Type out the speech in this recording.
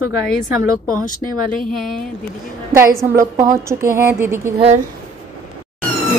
तो गाइस हम लोग पहुंचने वाले हैं दीदी के घर। गाइस हम लोग पहुंच चुके हैं दीदी के घर।